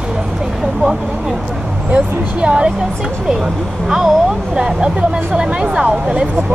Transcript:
Não tem conforto nenhum. Eu senti a hora que eu sentei. A outra, pelo menos ela é mais alta, ela é